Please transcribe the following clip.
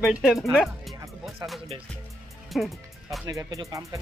बैठे हैं ना? हाँ, यहाँ पे बहुत सालों से बेचते हैं। अपने घर पे जो काम करते।